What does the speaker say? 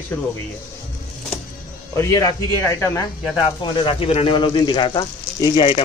शुरू हो गई है। और ये राखी की एक आइटम है, जैसा आपको मैंने राखी बनाने वाला दिन दिखाया था, एक ही आइटम।